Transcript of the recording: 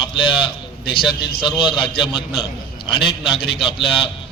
आपल्या देशातील सर्व राज्यामधनं अनेक नागरिक आपल्या.